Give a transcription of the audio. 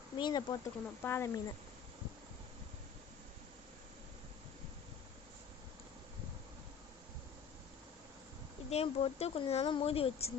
மீனை போட்டுக்கணும், பாறை மீனை. இதையும் போட்டு கொஞ்ச நேரம் மூடி வச்சிடணும்.